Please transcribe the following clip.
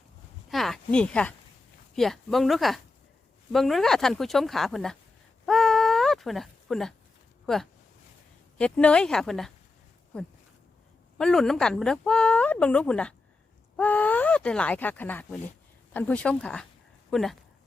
ค่ะ นี่ค่ะ เพียเบิ่งดูค่ะ เบิ่งดูค่ะท่านผู้ชมขาพุ่นนะป๊าดพุ่นนะพุ่นนะเพื่อ เห็ดเนยค่ะพุ่นนะ พุ่น มันหลุนน้ำกันพุ่นนะป๊าดเบิ่งดูพุ่นนะ ป๊าดได้หลายค่ะขนาดมื้อนี้ท่านผู้ชมค่ะพุ่นนะ